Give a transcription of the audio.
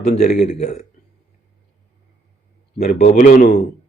జరిగేది కాదు. మరి బబులోను.